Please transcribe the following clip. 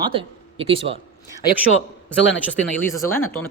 Якийсь var. А якщо зелена частина і лізе зелене, то не.